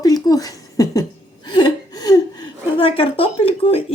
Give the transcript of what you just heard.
На картопельку.